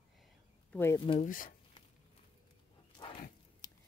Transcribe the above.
The way it moves.